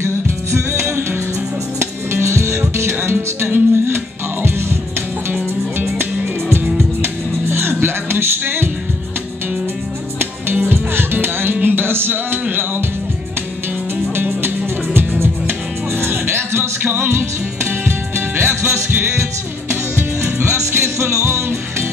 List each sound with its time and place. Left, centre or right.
0.0 s music: right
1.8 s music: right
3.4 s music: right
10.1 s music: right
14.1 s speech: right
15.0 s music: right
17.1 s music: right
18.6 s music: right